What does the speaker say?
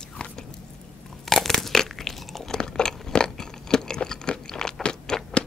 (no speech)